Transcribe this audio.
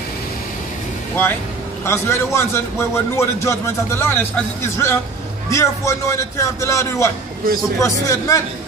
Why? Because we are the ones that we know the judgment of the Lord, as it is written. Therefore, knowing the terror of the Lord, we what? We persuade men.